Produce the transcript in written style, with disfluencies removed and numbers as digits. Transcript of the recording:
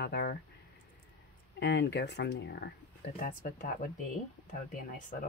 Another and go from there. But that's what that would be. That would be a nice little